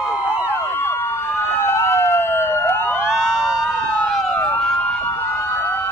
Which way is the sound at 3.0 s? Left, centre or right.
Centre.